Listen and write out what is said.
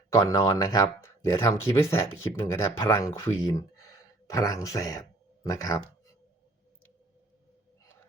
ก่อนนอนนะครับ เดี๋ยวทำคลิปให้แสบอีกคลิปหนึ่งก็ได้พลังควีน พลังแสบนะครับ